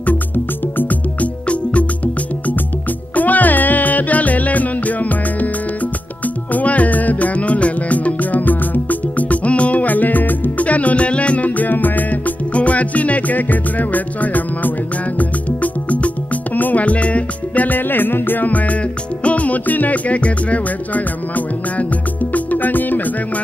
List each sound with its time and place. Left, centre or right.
0.7 s music: left
3.2 s music: left
17.6 s music: left